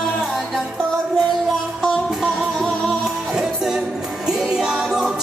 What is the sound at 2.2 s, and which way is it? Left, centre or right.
Music, centre.